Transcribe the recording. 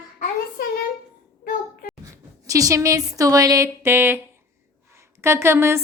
Anne senin doktor. Çişimiz tuvalette. Kakamız.